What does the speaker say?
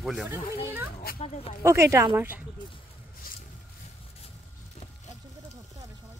ওকে, এটা আমার।